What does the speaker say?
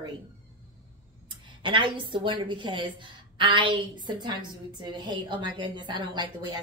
And I used to wonder because I sometimes would say, hey, oh my goodness, I don't like the way I